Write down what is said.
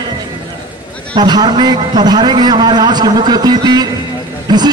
पधारेंगे हमारे आज के मुख्य अतिथि।